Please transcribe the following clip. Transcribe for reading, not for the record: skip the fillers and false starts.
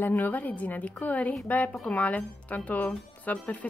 La nuova regina di cuori. Beh, poco male, tanto so perfettamente.